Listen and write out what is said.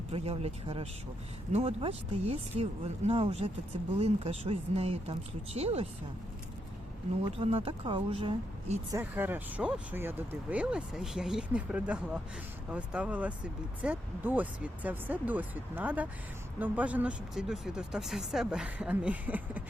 Проявлять хорошо. Ну от бачите, якщо вона вже та цибулинка, щось з нею там случилося, ну от вона така вже. І це хорошо, що я додивилася, і я їх не продала, а оставила собі. Це досвід, це все досвід. Надо, ну, бажано, щоб цей досвід остався в себе, а не.